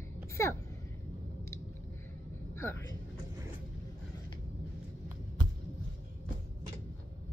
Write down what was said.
So, hold on.